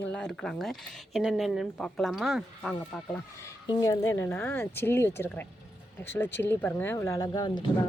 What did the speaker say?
இருக்கிறாங்க. என்னென்னு பார்க்கலாமா? வாங்க பார்க்கலாம். இங்கே வந்து என்னென்னா சில்லி வச்சுருக்கிறேன். ஆக்சுவலாக சில்லி பாருங்கள், இவ்வளோ அழகாக வந்துட்டுருக்காங்க.